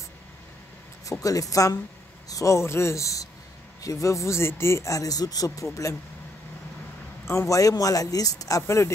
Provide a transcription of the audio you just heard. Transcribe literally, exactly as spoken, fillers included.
Il faut que les femmes soient heureuses. Je veux vous aider à résoudre ce problème. Envoyez-moi la liste après le.